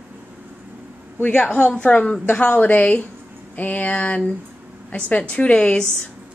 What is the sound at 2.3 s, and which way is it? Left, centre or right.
Speech, left.